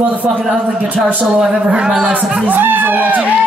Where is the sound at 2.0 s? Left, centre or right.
Right.